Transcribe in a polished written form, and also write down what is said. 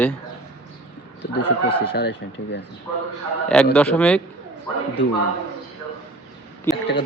তো 225, 250, ঠিক আছে। 1.2। 1 টাকা।